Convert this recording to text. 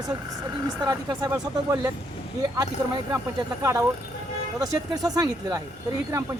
विस्तार अधिकारी साहेबांना स्वतः बोलल्यात की अतिक्रमण ग्रामपंचायतला काढावं. आता शेतकरी स्वतः सांगितलेलं आहे, तरी ही ग्रामपंचायत.